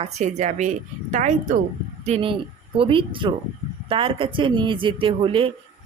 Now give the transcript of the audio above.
কাছে যাবে। তাই তো তিনি পবিত্র, তার কাছে নিয়ে যেতে হলে।